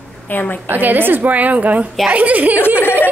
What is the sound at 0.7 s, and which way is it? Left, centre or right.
A woman's voice, right.